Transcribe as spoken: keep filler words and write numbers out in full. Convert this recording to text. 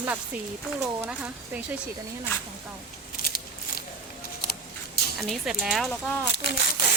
ำหรับสีตู้โลนะคะตัวเองช่วยฉีกอันนี้ให้หน่อยของเก่า อันนี้เสร็จแล้วแล้วก็ตู้นี้ก็เสร็จ